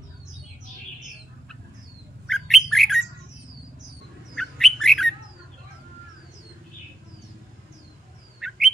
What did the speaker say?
(no speech)